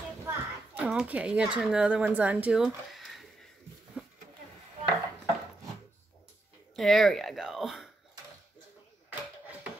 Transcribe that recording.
Okay, you gonna turn the other ones on too? There we go.